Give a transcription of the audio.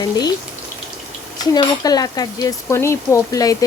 అండి. చిన్న ముక్కలా కట్ చేసుకొని పోపులు అయితే.